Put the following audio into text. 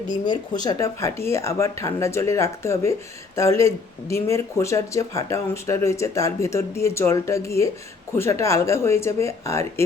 ডিমের খোসাটা ফাটিয়ে আবার ঠান্ডা জলে রাখতে হবে, তাহলে ডিমের খোসার যে ফাটা অংশটা রয়েছে তার ভেতর দিয়ে জলটা গিয়ে খোসাটা আলগা হয়ে যাবে। আর।